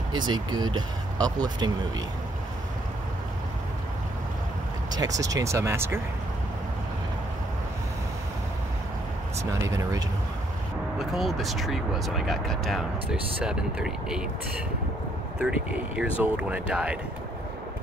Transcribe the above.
Is a good, uplifting movie. Texas Chainsaw Massacre. It's not even original. Look how old this tree was when I got cut down. There's 7, 38. 38 years old when it died.